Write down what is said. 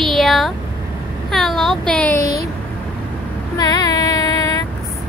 Hello, babe. Max.